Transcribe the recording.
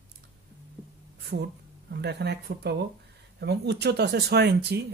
Foot, আমরা এখানে 1 foot পাবো। এবং উচ্চতা আছে 6 ইঞ্চি।